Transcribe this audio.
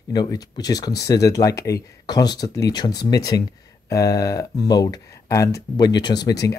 which is considered like a constantly transmitting mode. And when you're transmitting